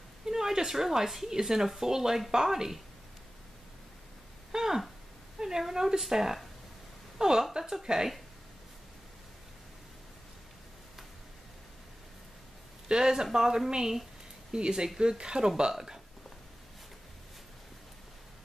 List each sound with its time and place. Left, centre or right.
0.2 s speech: centre
4.5 s a sound: centre
5.6 s speech: centre
12.8 s speech: right